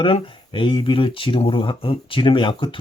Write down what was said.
AB를 지름의 양 끝으로.